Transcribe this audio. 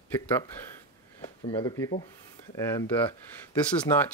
Picked up from other people. And this is not